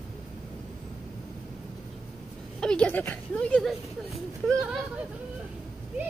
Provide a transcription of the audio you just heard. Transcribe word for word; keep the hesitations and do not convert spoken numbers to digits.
Let me get it. Let me get it.